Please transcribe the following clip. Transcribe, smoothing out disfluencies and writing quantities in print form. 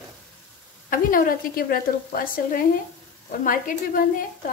अभी नवरात्रि के व्रत और उपवास चल रहे हैं और मार्केट भी बंद है, तो।